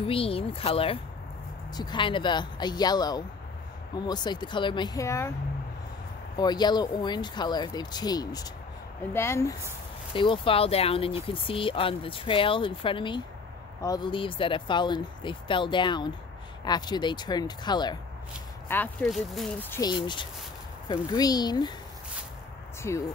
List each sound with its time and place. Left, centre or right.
0.0 s speech: left
6.3 s speech: centre
18.7 s speech: centre
19.8 s speech: centre
22.8 s speech: centre